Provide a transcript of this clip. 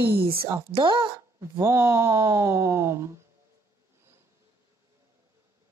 Of the worm.